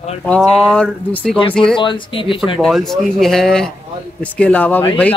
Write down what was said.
और दूसरी कौन सी है? ये फुटबॉल्स की भी है। इसके अलावा भी भाई।